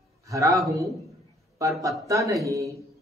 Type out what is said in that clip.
हरा हूं पर पत्ता नहीं।